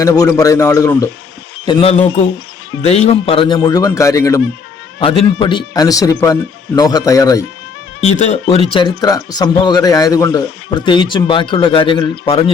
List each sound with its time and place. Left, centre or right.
0.0 s speech: centre
1.6 s speech: left
8.2 s speech: left